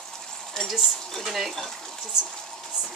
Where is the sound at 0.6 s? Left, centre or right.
Centre.